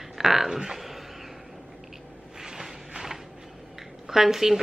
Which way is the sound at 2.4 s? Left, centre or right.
Centre.